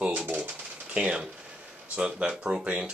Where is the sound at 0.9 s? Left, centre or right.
Right.